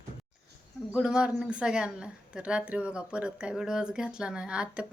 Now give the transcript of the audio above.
Good morning सगळ्यांना. तर रात्री बघा परत काय व्हिडिओज घेतला नाही. आत्या.